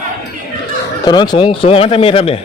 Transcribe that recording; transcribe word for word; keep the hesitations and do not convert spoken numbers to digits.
ถนนสูงสูงประมาณจักเมตรครับเนี่ย